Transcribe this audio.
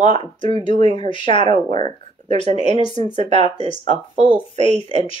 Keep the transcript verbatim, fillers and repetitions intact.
Through doing her shadow work. There's an innocence about this, a full faith and